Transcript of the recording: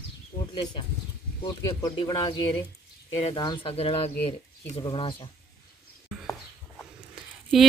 कूट ले सा, कूट के खोडी बना के रे, फिर धान सागे रला के खीचड़ो बना सा। ये।